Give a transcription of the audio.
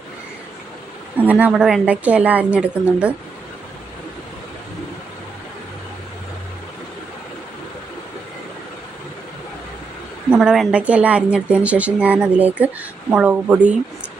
അങ്ങനെ നമ്മുടെ വെണ്ടയ്ക്കയെല്ലാം അരിഞ്ഞെടുക്കുന്നുണ്ട്. നമ്മുടെ വെണ്ടയ്ക്കയെല്ലാം അരിഞ്ഞെടുത്തതിന് ശേഷം ഞാനതിലേക്ക് മുളക് പൊടിയും.